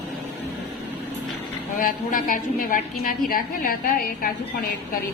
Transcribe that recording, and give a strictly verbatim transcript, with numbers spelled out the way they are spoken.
હવે આ થોડા કાજુ મેં વાટકીમાંથી રાખેલા હતા, એ કાજુ પણ એડ કરી.